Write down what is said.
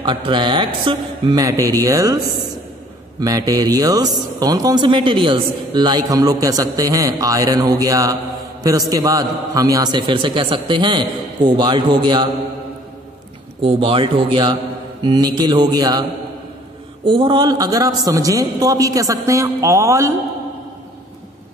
Attracts materials, materials कौन कौन से मटेरियल्स, लाइक हम लोग कह सकते हैं आयरन हो गया, फिर उसके बाद हम यहां से फिर से कह सकते हैं कोबाल्ट हो गया, कोबाल्ट हो गया, निकिल हो गया। ओवरऑल अगर आप समझें तो आप ये कह सकते हैं ऑल।